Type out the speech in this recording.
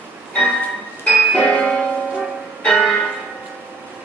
(no speech)